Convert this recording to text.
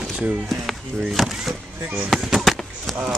2, 3, 4.